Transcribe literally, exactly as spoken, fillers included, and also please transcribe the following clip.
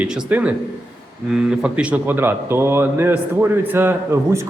Частини, м, фактично квадрат, то не створюється вузько.